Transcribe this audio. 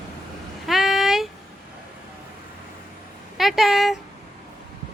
Hi, Tata.